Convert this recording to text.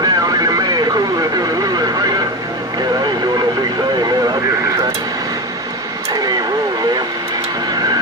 Down in the man cruising through the woods, Breaker. Yeah, I ain't doing no big thing, man. I just decided it ain't room, man.